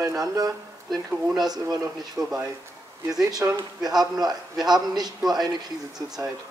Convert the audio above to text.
Beieinander, denn Corona ist immer noch nicht vorbei. Ihr seht schon, wir haben nicht nur eine Krise zurzeit.